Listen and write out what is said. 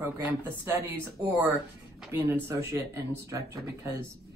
Program, the studies, or being an associate instructor, because